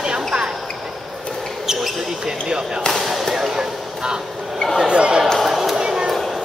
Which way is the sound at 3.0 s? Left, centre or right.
Centre.